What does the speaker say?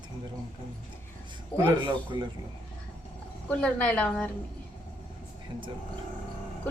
थांब जरा, ऊन कमी. कूलर लाव, कूलर लाव. कूलर नाही लावणार मी. फॅन चालू कर.